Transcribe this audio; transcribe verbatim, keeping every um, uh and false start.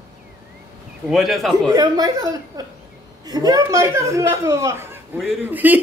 वजह सफर। ये माहित ये माहित बाबा।